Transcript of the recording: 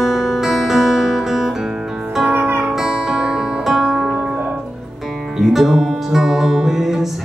You don't always